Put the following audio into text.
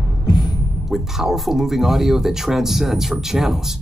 With powerful moving audio that transcends from channels.